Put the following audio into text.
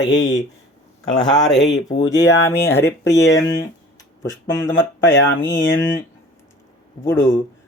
కలహార్హై పూజయామి హరిప్రియేం పుష్పం సమర్పయామి. ఇప్పుడు.